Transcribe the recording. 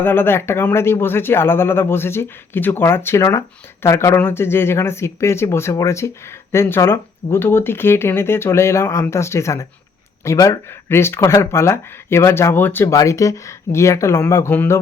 আলাদা একটা কামরাতেই বসেছি, আলাদা আলাদা বসেছি, কিছু করার ছিল না। তার কারণ হচ্ছে যে যেখানে সিট পেয়েছি বসে পড়েছি। দেন চলো গুতোগুতি খেয়ে ট্রেনেতে চলে এলাম আমতা স্টেশনে। এবার রেস্ট করার পালা। এবার যাবো হচ্ছে বাড়িতে গিয়ে একটা লম্বা ঘুম দেবো।